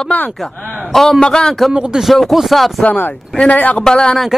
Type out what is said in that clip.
Baarlamaanka oo maqaanka Muqdisho ku saabsanay inay aqbalaanaan ka.